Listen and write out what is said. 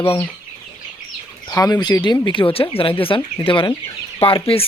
এবং ফার্মি মিশরি ডিম বিক্রি হচ্ছে, যারা নিতে চান নিতে পারেন। Per piece.